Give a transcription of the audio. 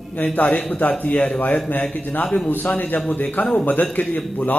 यानी तारीख बताती है, रिवायत में है कि जनाब मूसा ने जब वो देखा ना, वो मदद के लिए बुला।